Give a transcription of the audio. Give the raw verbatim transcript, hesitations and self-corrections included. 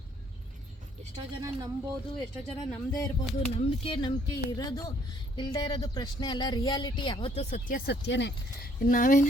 ಎಷ್ಟೋ ಜನ ನಂಬೋದು, ಎಷ್ಟೋ ಜನ ನಂಬದೇ ಇರ್ಬೋದು. ನಂಬಿಕೆ ನಂಬಿಕೆ ಇರೋದು ಇಲ್ಲದೆ ಇರೋದು ಪ್ರಶ್ನೆ ಅಲ್ಲ. ರಿಯಾಲಿಟಿ ಯಾವತ್ತೂ ಸತ್ಯ ಸತ್ಯನೇ. ನಾವೇನು.